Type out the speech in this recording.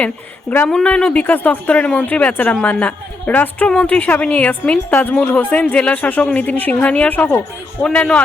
গ্রাম উন্নয়ন ও বিকাশ দফতরের মন্ত্রী বেচারাম মান্না, রাষ্ট্রমন্ত্রী সাবিনা ইয়াসমিন, তাজমুল হোসেন, জেলা শাসক নিতিন সিংহানিয়া সহ অন্যান্য।